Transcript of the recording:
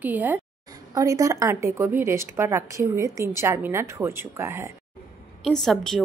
है। और इधर आटे को भी रेस्ट पर रखे हुए 3-4 मिनट हो चुका है। इन सब्जियों।